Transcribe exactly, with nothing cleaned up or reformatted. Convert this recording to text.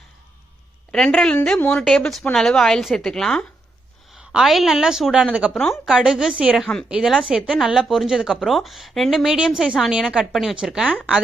ரெண்டரைலேருந்து மூணு table spoon அளவு oil சேர்த்துக்கலாம். ஆயில் நல்லா சூடானதுக்கப்புறம் கடுகு, சீரகம் இதெல்லாம் சேர்த்து நல்லா பொரிஞ்சதுக்கப்புறம் ரெண்டு மீடியம் சைஸ் ஆனியனை கட் பண்ணி வச்சுருக்கேன். அதை.